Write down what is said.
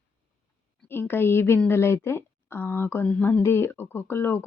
ఇంకా ఈ బిందెలు అయితే కొంతమంది ఒక్కొక్కరు.